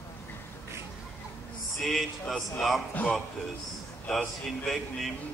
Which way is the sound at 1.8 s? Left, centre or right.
Centre.